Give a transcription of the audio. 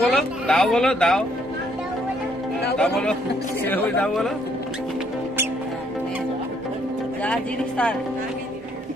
বলো, দাও বলো, দাও দাও বলো, দাও বলো। যা জিনিস তার।